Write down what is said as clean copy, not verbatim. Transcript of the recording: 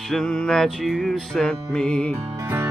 That you sent me.